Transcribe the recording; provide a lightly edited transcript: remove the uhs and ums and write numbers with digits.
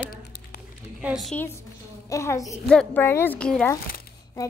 It has cheese. It has, the bread is Gouda. And